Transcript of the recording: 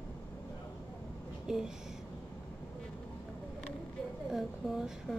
Is across from.